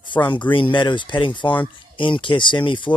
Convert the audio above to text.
From Green Meadows Petting Farm in Kissimmee, Florida.